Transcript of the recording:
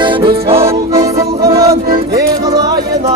Көз жаудың сылғын не қылайын?